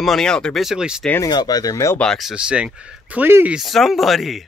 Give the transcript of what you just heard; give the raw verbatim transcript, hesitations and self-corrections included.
Money out. They're basically standing out by their mailboxes saying, please, somebody.